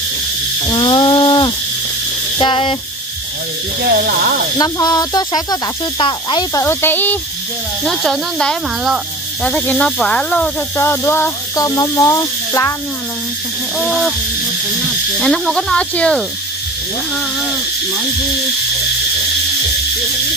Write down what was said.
Trời năm ho tôi sẽ có tạo sư tạo ấy phải ô tê nó cho nó đấy mà lo. Giờ thì nó bỏ lô cho đua có mó mó lan là ô. Nó không có nói chưa.